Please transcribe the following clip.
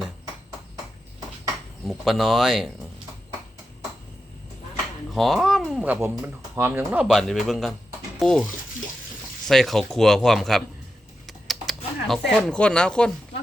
หมกปลาน้อย หอมครับผมมันหอมอย่างนอกบ้านนี่ไปเบิ่งกันโอ้ ใส่ข้าวคั่วพร้อมครับ เอาคนคนเอาคน